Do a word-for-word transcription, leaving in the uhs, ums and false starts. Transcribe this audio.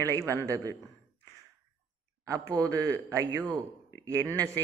நிலை வந்தது. அப்போது ஐயோ என்ன.